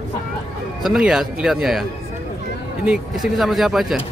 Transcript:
Seneng ya lihatnya ya. Ini kesini sama siapa aja?